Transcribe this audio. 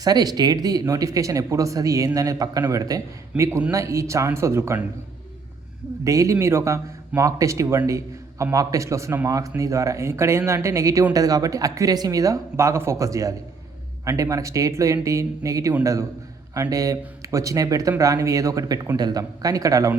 సరే, స్టేట్ది నోటిఫికేషన్ ఎప్పుడు వస్తుంది ఏందనేది పక్కన పెడితే మీకున్న ఈ ఛాన్స్ వదులుకోండి. డైలీ మీరు ఒక మాక్ టెస్ట్ ఇవ్వండి. ఆ మాక్ టెస్ట్లో వస్తున్న మార్క్స్ని ద్వారా ఇక్కడ ఏంటంటే నెగిటివ్ ఉంటుంది కాబట్టి అక్యురసీ మీద బాగా ఫోకస్ చేయాలి. అంటే మనకు స్టేట్లో ఏంటి నెగిటివ్ ఉండదు, అంటే వచ్చినవి పెడతాం, రానివి ఏదో ఒకటి పెట్టుకుంటూ వెళ్తాం. కానీ ఇక్కడ అలా.